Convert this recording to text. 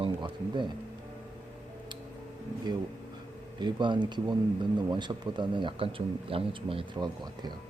것 같은데 이게 일반 기본 넣는 원샷보다는 약간 좀 양이 좀 많이 들어간 것 같아요.